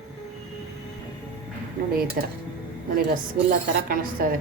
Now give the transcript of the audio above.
ನೋಡಿ, ಈ ಥರ ನೋಡಿ, ರಸಗುಲ್ಲ ಥರ ಕಾಣಿಸ್ತಾ ಇದೆ.